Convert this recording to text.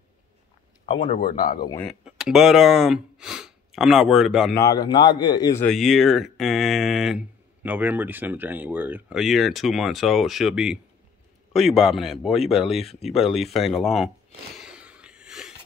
I wonder where Naga went. But I'm not worried about Naga. Naga is a year and November, December, January. A year and 2 months old. She'll be. Who you bobbing at, boy? You better leave Fang alone.